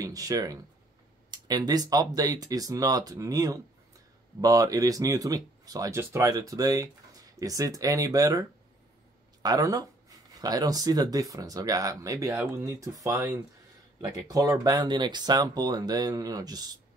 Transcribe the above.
Sharing. And this update is not new, but it is new to me. So I just tried it today. Is it any better? I don't know. I don't see the difference. Okay, maybe I would need to find like a color banding example and then, you know, just